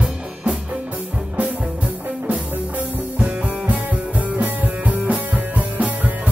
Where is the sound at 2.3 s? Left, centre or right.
Right.